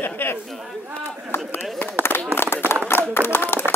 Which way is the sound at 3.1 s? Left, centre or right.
Left.